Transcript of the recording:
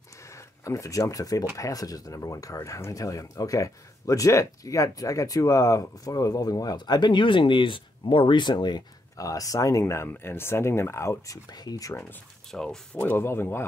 I'm going to have to jump to Fabled Passage as the number one card. Let me tell you. Okay, legit. I got two Foil Evolving Wilds. I've been using these more recently, signing them and sending them out to patrons. So Foil Evolving Wilds.